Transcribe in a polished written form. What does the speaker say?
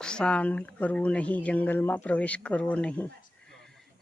નુકસાન કરવું નહીં, જંગલમાં પ્રવેશ કરવો નહીં.